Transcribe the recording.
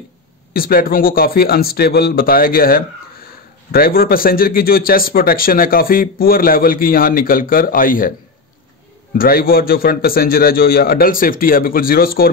इस प्लेटफॉर्म को काफ़ी अनस्टेबल बताया गया है। ड्राइवर और पैसेंजर की जो चेस्ट प्रोटेक्शन है काफ़ी पुअर लेवल की यहाँ निकल कर आई है। ड्राइवर जो फ्रंट पैसेंजर है जो या अडल्ट सेफ्टी है बिल्कुल जीरो स्कोर।